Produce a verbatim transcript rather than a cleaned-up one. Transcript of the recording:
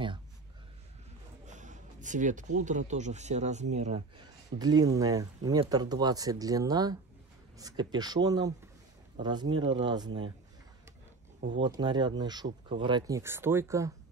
Цвет пудра тоже все размеры. Длинная, метр двадцать длина, с капюшоном. Размеры разные. Вот нарядная шубка, воротник стойка.